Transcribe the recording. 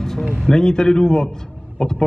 Není tedy důvod.